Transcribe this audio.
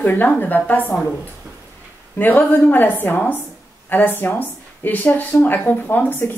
Que l'un ne va pas sans l'autre. Mais revenons à la science et cherchons à comprendre ce qui